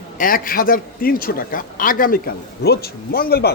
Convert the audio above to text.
1300 টাকা আগামীকাল রোজ মঙ্গলবার।